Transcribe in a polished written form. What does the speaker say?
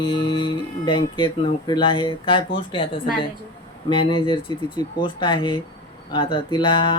बँकेत नोकरीला आहे. काय पोस्ट आहे आता सध्या? मॅनेजर. मॅनेजरची तिची पोस्ट आहे. आता तिला.